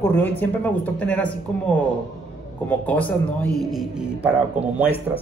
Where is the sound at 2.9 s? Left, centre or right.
Centre.